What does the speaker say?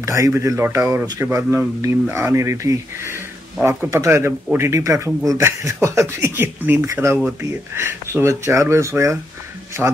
2:30 बजे लौटा और उसके बाद ना नींद आ नहीं रही थी। और आपको पता है जब OTT platform खुलता है तो आदमी की नींद खराब होती है। सुबह 4 बजे सोया, 7।